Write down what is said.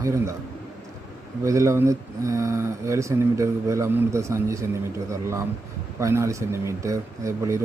இருந்தால் இப்போ இதில் வந்து 7 சென்டிமீட்டருக்கு பதிலாக 3.5 சென்டிமீட்டர் தரலாம், 14 சென்டிமீட்டர், அதே போல்.